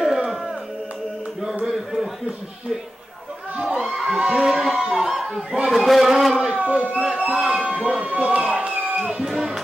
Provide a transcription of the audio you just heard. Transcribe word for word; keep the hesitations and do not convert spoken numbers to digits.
Y'all ready for the official shit? You dig? It's about to go down like four flat tires, motherfucker. You dig?